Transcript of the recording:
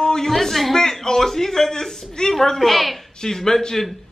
You spit. Oh, she said this. She, first of all, she's mentioned.